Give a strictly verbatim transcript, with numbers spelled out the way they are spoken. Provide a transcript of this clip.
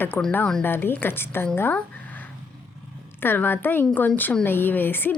ఉండాలి ఖచ్చితంగా. తర్వాత ఇంకొంచెం నెయ్యి వేసి.